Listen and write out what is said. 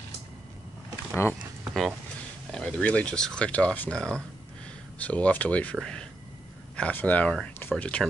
Oh, well, anyway, the relay just clicked off now, so we'll have to wait for half an hour for it to turn.